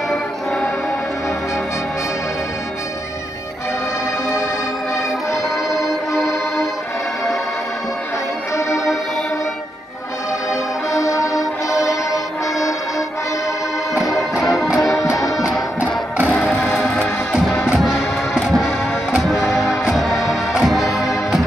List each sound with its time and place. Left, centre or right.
5.7 s music: centre
10.9 s music: left
14.4 s music: centre